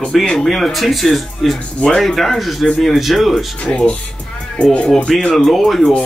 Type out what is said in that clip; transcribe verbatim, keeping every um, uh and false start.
But being being a teacher is, is way dangerous than being a judge or or or being a lawyer.